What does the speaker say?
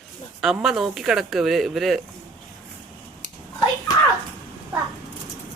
അമ്മ നോക്കി കിടക്ക് ഇവര്.